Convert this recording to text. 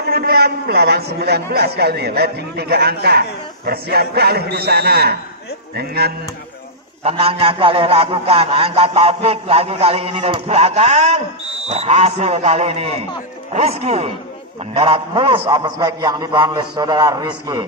22 melawan 19 kali ini, leading 3 angka. Bersiap Galih di sana dengan tenangnya Galih lakukan, angkat Taufik lagi kali ini dari belakang, berhasil kali ini Rizky mendarat mulus open spike yang dibangun oleh saudara Rizky.